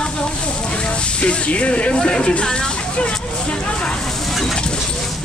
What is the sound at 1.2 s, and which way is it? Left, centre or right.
Speech, left.